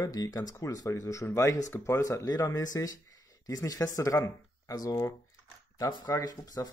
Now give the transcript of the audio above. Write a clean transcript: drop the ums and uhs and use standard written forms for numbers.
Die ganz cool ist, weil die so schön weich ist, gepolstert, ledermäßig. Die ist nicht feste dran. Also da frage ich, ups, da